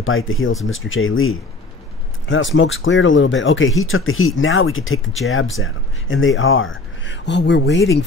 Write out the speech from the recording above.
Bite the heels of Mr. J. Lee. Now smoke's cleared a little bit. Okay, he took the heat. Now we can take the jabs at him. And they are. Oh, we're waiting.